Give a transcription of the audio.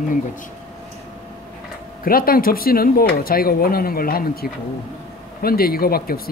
없는 거지. 그라탕 접시는 뭐 자기가 원하는 걸로 하면 되고, 현재 이거밖에 없으니까.